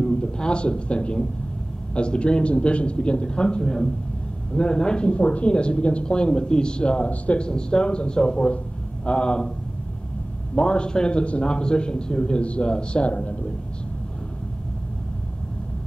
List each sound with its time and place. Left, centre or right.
0.0 s a man's voice: left
10.5 s speech: left